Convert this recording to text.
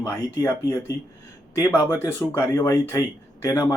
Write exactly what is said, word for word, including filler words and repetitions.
માહિતી આપી હતી. તે બાબતે શું કાર્યવાહી થઈ તેના માટે.